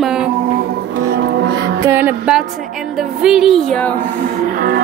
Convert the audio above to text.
Gonna about to end the video.